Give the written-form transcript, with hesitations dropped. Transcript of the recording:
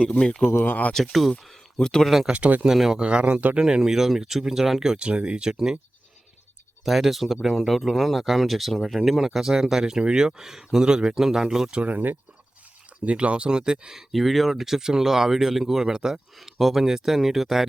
మీకు ఆ చెట్టు గుర్తుపట్టడానికి కష్టమవుతుందనే ఒక కారణంతో నేను ఈరోజు మీకు చూపించడానికి వచ్చినది ఈ చట్నీ. తయారు చేసుకున్నప్పుడు ఏమైనా డౌట్లు ఉన్నా నా కామెంట్ సెక్షన్లో పెట్టండి. మన కషాయం తయారు చేసిన వీడియో ముందు రోజు పెట్టినాం, దాంట్లో కూడా చూడండి. దీంట్లో అవసరమైతే ఈ వీడియోలో డిస్క్రిప్షన్లో ఆ వీడియో లింక్ కూడా పెడతా, ఓపెన్ చేస్తే నీట్గా తయారు.